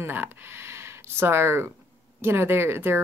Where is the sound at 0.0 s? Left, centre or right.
Right.